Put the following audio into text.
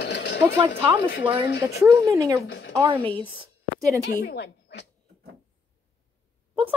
Looks like Thomas learned the true meaning of armies, didn't he? Everyone. Looks